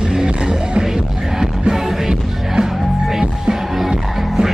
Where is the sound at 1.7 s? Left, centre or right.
Centre.